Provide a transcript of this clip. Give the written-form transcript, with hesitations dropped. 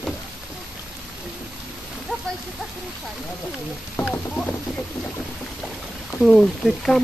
Dawaj się tak ruszaj. O, idzie, idzie. Król.